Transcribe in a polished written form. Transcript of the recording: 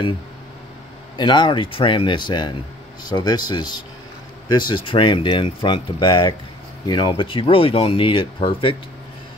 And I already trammed this in, so this is trammed in front to back, you know, but you really don't need it perfect.